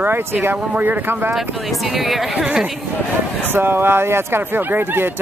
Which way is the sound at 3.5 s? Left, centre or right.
Right.